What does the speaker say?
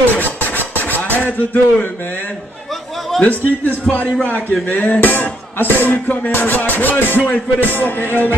It. I had to do it, man. Let's keep this party rocking, man. I say you come here and rock one joint for this fucking LA.